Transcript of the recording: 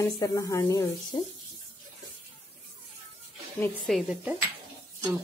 അനുസരണം ഹണി ഒഴിച്ച് മിക്സ് ചെയ്തിട്ട് നമുക്ക്.